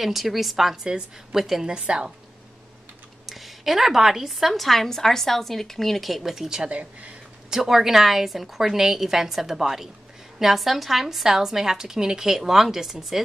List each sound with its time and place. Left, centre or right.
0.0 s a woman's voice: centre
1.7 s a woman's voice: right
3.3 s a woman's voice: centre
6.7 s speech: right
7.4 s a woman's voice: centre